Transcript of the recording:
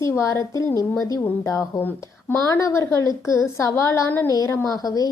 வாரத்தில் நிம்மதி உண்டாகும். மாணவர்களுக்கு சவாலான நேரமாகவே.